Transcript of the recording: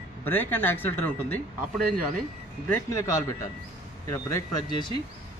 Break and accelerator ఉంటుంది. అప్పుడు ఏం చేయాలి, బ్రేక్ మీద కాలు పెట్టాలి. ఇక్కడ బ్రేక్ ప్రెస్ చేసి.